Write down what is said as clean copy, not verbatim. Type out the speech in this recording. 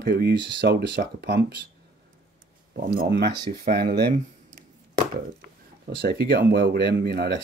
People use the solder sucker pumps, but I'm not a massive fan of them. But like I say, if you get on well with them, you know,